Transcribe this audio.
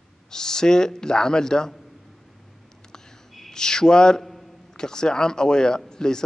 سێ لە عەمەلدا. چوار کە قسەی عام ئەوەیە ليس.